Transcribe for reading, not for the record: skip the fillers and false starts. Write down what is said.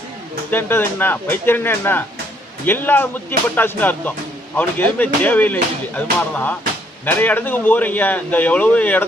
முத்தன்றது என்ன, பைத்தியம்னா என்ன? எல்லா முத்தி பட்டாசுன்னு அர்த்தம். அவனுக்கு எதுவுமே தேவையில்லைன்னு சொல்லி. அது மாதிரிதான் நிறைய இடத்துக்கு போறீங்க. இந்த எவ்வளவு.